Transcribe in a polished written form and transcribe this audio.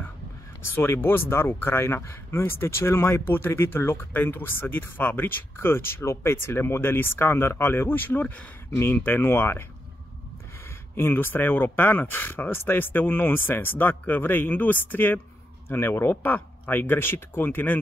Sorry, boss, dar Ucraina nu este cel mai potrivit loc pentru sădit fabrici, căci lopețile model Iskander ale rușilor minte nu are. Industria europeană? Asta este un nonsens. Dacă vrei industrie în Europa, ai greșit continentul.